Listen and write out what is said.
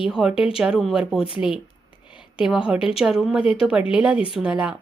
हॉटेलच्या रूमवर पोहोचले तेव्हा हॉटेलच्या रूममध्ये तो पडलेला दिसून आला.